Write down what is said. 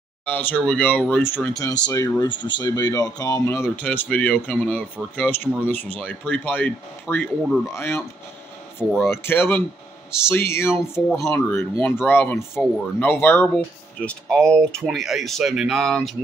Guys, here we go, Rooster in Tennessee, roostercb.com. Another test video coming up for a customer. This was a prepaid, pre-ordered amp for Kevin, CM400, one driving four. No variable, just all 2879s,